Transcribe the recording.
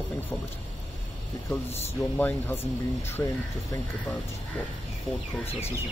Nothing from it, because your mind hasn't been trained to think about what thought processes.